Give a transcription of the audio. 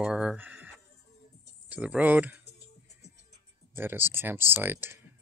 To the road. That is campsite.